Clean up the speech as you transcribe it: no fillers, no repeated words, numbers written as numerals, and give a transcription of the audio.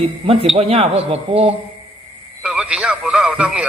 มันสิบ่ยาวโพดบ่ปู่ เออ มันสิยาวโพดเนาะ เอาซ้ำนี่